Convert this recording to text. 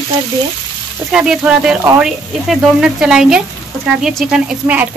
कर दिए। उसके बाद ये थोड़ा देर और इसे 2 मिनट चलाएंगे। उसके बाद ये चिकन इसमें ऐड।